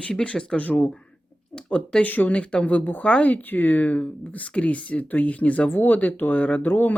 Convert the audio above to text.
Ще більше скажу, от те, що у них там вибухають скрізь, то їхні заводи, то аеродроми.